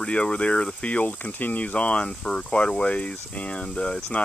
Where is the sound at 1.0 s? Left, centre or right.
Left.